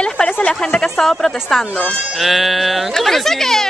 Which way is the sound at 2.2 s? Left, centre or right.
Centre.